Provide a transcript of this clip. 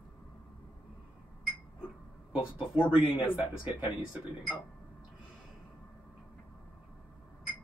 Before breathing against that, just get kind of used to breathing. Oh.